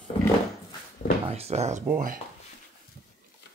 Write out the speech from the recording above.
Nice size boy.